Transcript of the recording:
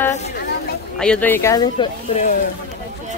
Hay otro acá, pero.